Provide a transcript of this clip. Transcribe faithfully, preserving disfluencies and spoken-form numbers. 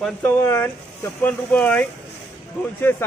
पंचावन्न, छप्पन रुपये, दोनशे.